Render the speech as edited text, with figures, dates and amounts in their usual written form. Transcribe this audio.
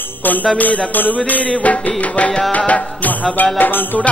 కొండ మీద కొలువుదీరి ఉంటివయ్యా మహాబలవంతుడా.